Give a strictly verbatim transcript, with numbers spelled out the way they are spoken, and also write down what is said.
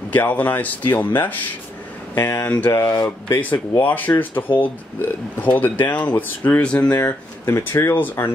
Galvanized steel mesh and uh, basic washers to hold, hold it down with screws in there. The materials are